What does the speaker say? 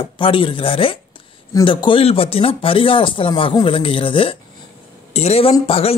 பாடியிருக்கிறாரு. இந்த கோயில் பார்த்தீங்கன்னா பரிகார ஸ்தலமாகவும் விளங்குகிறது. இறைவன் பகல்